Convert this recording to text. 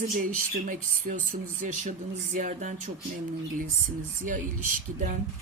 Değiştirmek istiyorsunuz. Yaşadığınız yerden çok memnun değilsiniz. Ya ilişkiden.